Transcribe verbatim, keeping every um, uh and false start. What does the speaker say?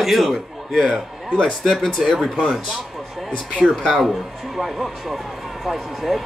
Into it. Yeah. He like step into every punch. It's pure power. Two right hooks off Tyson's head.